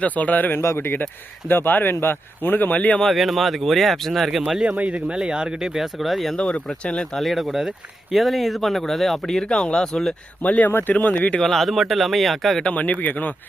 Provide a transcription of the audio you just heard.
சொல்கிறாரு வெண்பா குட்டி கிட்ட, இந்த பார் வெண்பா, உனக்கு மல்லியம்மா வேணுமா? அதுக்கு ஒரே ஆப்ஷன் தான் இருக்குது. மல்லியம்மா இதுக்கு மேலே யாருக்கிட்டையும் பேசக்கூடாது, எந்த ஒரு பிரச்சனையிலையும் தலையிடக்கூடாது, எதுலையும் இது பண்ணக்கூடாது. அப்படி இருக்க அவங்களா சொல்லு, மல்லியம்மா திரும்ப அந்த வீட்டுக்கு வரலாம். அது மட்டும் இல்லாமல் என் அக்கா கிட்ட மன்னிப்பு கேட்கணும்.